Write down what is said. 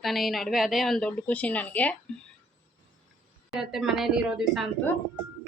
ಈ ನಡುವೆ ಅದೇ ಒಂದು ದೊಡ್ಡ ಖುಷಿ ನನಗೆ ಇರುತ್ತೆ ಮನೇಲಿ ಇರೋ ದಿವಸ ಅಂತೂ.